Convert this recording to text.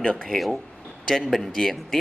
Được hiểu trên bình diện.